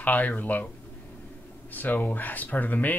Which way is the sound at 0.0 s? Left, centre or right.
Left.